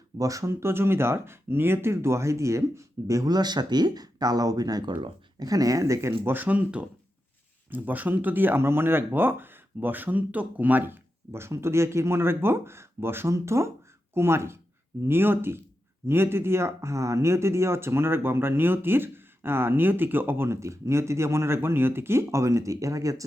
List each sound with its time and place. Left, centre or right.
0.2 s speech: right
0.6 s speech: right
3.3 s speech: right
4.9 s speech: right
5.4 s speech: right
6.2 s speech: right